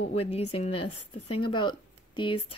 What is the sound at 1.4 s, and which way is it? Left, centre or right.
Speech, centre.